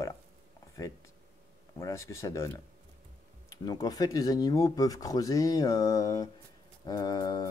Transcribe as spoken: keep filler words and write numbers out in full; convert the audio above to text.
Voilà, en fait, voilà ce que ça donne. Donc en fait, les animaux peuvent creuser euh, euh,